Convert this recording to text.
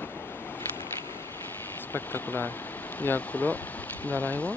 Espectacular. I el color de l'aigua.